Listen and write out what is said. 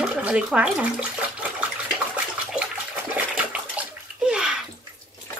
Ly khoái nè.